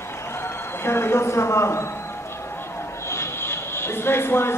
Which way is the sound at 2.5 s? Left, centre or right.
Left.